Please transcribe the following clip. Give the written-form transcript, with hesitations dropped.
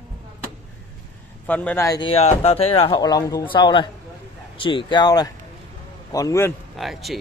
Phần bên này thì ta thấy là hậu lòng thùng sau này, chỉ keo này còn nguyên. Đấy, chỉ.